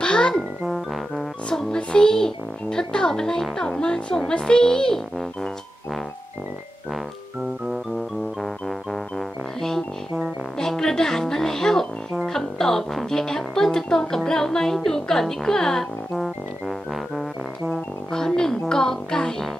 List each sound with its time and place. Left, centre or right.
0.0 s music: left
0.3 s a child's voice: centre
1.8 s speech: left
8.4 s music: centre
9.1 s music: centre
12.3 s speech: centre
16.6 s music: centre
17.6 s speech: centre